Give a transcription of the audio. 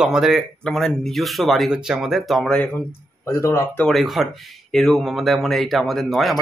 আমাদের একটা মানে নিজস্ব বাড়ি হচ্ছে আমাদের। তো আমরা এখন হয়তো তোমরা ভাবতে পারো এই ঘর এরকম আমাদের, মানে এইটা আমাদের নয়।